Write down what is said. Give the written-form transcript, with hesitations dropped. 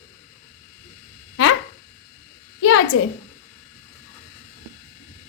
হ্যাঁ, কি হয়েছে?